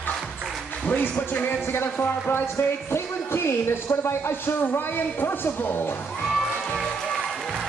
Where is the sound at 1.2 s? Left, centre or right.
Left.